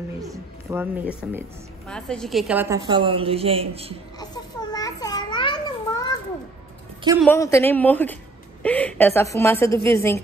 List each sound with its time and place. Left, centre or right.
0.2 s speech: centre
1.9 s a woman's voice: centre
2.9 s a woman's voice: right
4.2 s a sound: centre
7.2 s a woman's voice: centre